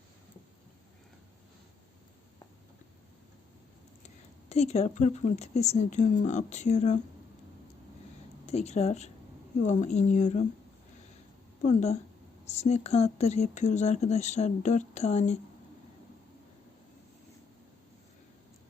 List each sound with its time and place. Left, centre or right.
4.0 s speech: left
8.4 s speech: left
11.6 s speech: left